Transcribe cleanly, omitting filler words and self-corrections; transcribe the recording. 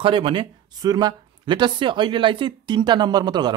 भने सुरुमा लेटस चाहिँ अहिलेलाई चाहिँ तिनवटा नम्बर मात्र गरौँ।